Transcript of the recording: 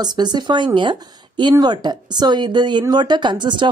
Specifying a inverter. So the inverter consists of